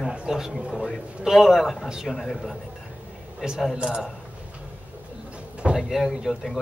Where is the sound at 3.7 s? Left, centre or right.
Centre.